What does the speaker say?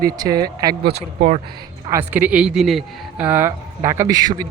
দিচ্ছে এক বছর পর আজকের এই দিনে ঢাকা বিশ্ববিদ্যালয়।